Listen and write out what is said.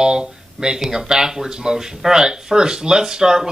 Making a backwards motion. All right, first let's start with